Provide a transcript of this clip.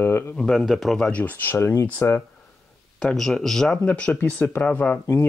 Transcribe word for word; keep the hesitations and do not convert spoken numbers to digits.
Będę prowadził strzelnicę. Także żadne przepisy prawa nie